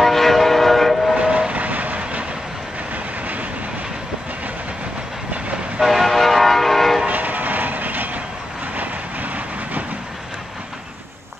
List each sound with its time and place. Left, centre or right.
0.0 s train: centre
1.1 s train: right
5.8 s vehicle: centre
7.1 s vehicle: right
8.7 s train: right